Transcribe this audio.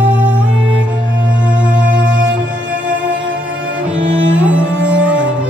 (no speech)